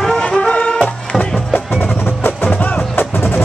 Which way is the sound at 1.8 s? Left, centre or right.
Left.